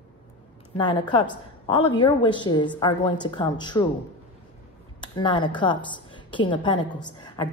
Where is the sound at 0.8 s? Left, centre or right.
Centre.